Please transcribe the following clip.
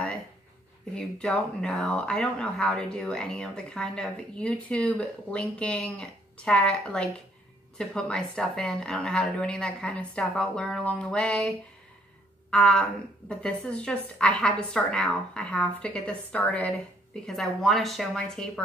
If you don't know, I don't know how to do any of the kind of YouTube linking tag, like to put my stuff in. I don't know how to do any of that kind of stuff. I'll learn along the way. But this is just, I had to start now. I have to get this started because I want to show my taper.